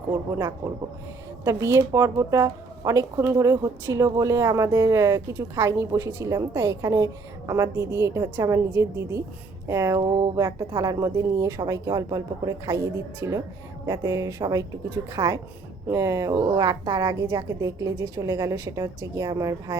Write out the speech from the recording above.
করব না করব। তা বিয়ের পর্বটা অনেকক্ষণ ধরে হচ্ছিল বলে আমাদের কিছু খাইনি, বসেছিলাম। তা এখানে আমার দিদি, এটা হচ্ছে আমার নিজের দিদি, ও একটা থালার মধ্যে নিয়ে সবাইকে অল্প অল্প করে খাইয়ে দিচ্ছিল যাতে সবাই একটু কিছু খায়। ও আর তার আগে যাকে দেখলে যে চলে গেল সেটা হচ্ছে গিয়ে আমার ভাই।